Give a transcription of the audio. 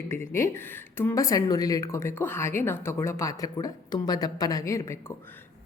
ಇಟ್ಟಿದ್ದೀನಿ. ತುಂಬ ಸಣ್ಣ ಉರಿಲಿ ಇಟ್ಕೋಬೇಕು. ಹಾಗೆ ನಾವು ತಗೊಳ್ಳೋ ಪಾತ್ರೆ ಕೂಡ ತುಂಬ ದಪ್ಪನಾಗೇ ಇರಬೇಕು.